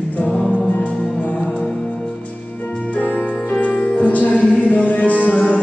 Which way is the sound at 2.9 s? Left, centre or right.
Left.